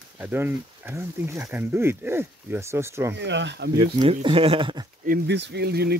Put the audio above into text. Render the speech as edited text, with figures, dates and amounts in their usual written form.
I don't think I can do it. You are so strong. Yeah, I'm used to it. In this field, you need.